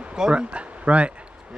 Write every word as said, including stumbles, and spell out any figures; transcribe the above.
Right. Right.